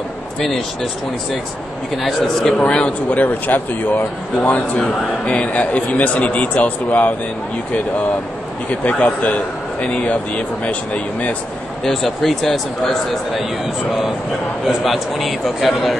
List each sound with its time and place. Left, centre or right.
2.0 s speech: centre
2.6 s speech: centre
3.1 s a man's voice: left
8.6 s a man's voice: left
11.8 s speech: centre
14.9 s speech: centre